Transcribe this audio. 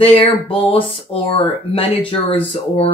Their boss or managers or